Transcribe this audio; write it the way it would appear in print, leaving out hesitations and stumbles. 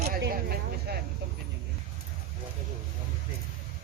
ใช่ไม่ใช่ มันต้องเป็นอย่างนี้ วัวจะอยู่วัวไม่ซิ่ง